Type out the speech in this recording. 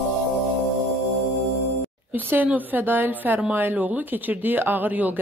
Hüseynov Fədail Fərmailoğlu keçirdiyi ağır yol.